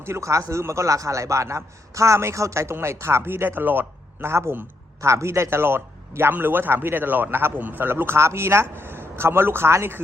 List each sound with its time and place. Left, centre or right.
0.0 s a man's voice: right